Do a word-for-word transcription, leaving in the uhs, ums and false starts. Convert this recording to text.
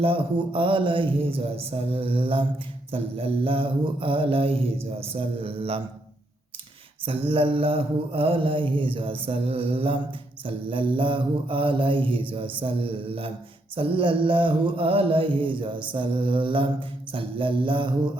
আলাইহি ওয়াসাল্লাম, সাল্লাল্লাহু আলাইহি ওয়াসাল্লাম, সাল্লাল্লাহু আলাইহি ওয়াসাল্লাম, সাল্লাল্লাহু আলাইহি ওয়াসাল্লাম, সাল্লাল্লাহু আলাইহি ওয়াসাল্লাম, সাল্লাল্লাহু।